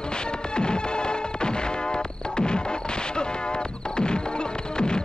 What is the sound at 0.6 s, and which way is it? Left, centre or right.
Music, left.